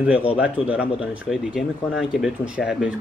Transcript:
رقابت رو دارن با دانشگاه دیگه می‌کنن که بهتون شهر.